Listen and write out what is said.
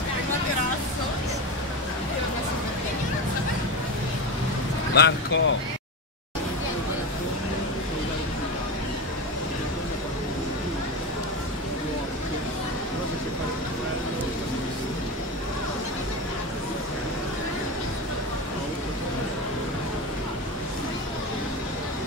Marco!